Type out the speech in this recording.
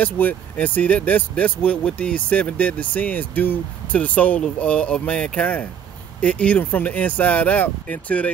That's what, and see that's what these seven deadly sins do to the soul of mankind. It eat them from the inside out until they